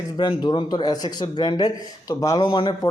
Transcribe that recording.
Brand, দুরন্তর Essex ব্র্যান্ডের। তো ভালো মানের।